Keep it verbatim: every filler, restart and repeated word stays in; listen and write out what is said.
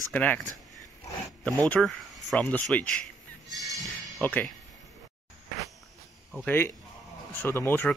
Disconnect the motor from the switch. Okay. Okay, so the motor.